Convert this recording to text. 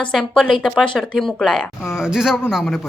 Sample લઈ તપાસ અર્થે મોકલાયા. જી સાહેબ, આપનું નામ અને